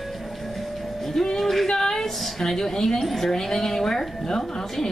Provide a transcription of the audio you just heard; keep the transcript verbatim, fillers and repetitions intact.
Can I do anything with you guys? Can I do anything? Is there anything anywhere? No, I don't see anything.